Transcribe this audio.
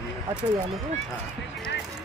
अच्छा, ये वाले को। हाँ।